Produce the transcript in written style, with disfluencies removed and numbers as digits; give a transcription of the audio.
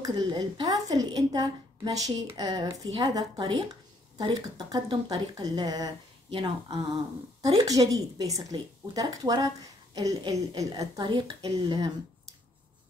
ال path اللي انت ماشي في هذا الطريق، طريق التقدم، طريق طريق جديد basically، وتركت وراك الطريق.